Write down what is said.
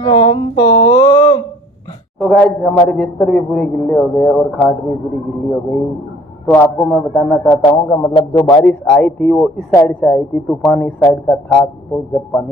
तो गाइस हमारे बिस्तर भी पूरे गिल्ले हो गए और खाट भी पूरी गिल्ली हो गई। तो आपको मैं बताना चाहता हूँ कि मतलब जो बारिश आई थी वो इस साइड से आई थी, तूफान इस साइड का था, तो जब पानी।